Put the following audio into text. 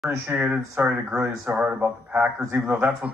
Appreciated. Sorry to grill you so hard about the Packers, even though that's what